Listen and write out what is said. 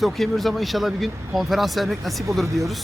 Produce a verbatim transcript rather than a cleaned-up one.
Okuyamıyoruz ama inşallah bir gün konferans vermek nasip olur diyoruz.